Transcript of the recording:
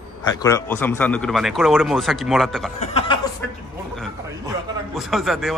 はい、これおさむさんの車ね。これ俺もうさっきもらったから。さっきもらったから意味わからんけど。おさむさん電話。